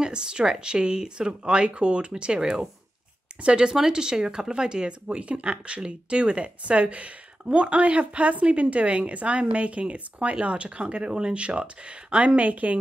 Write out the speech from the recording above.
Stretchy sort of icord material. So I just wanted to show you a couple of ideas of what you can actually do with it. So what I have personally been doing is I'm making, it's quite large, I can't get it all in shot. I'm making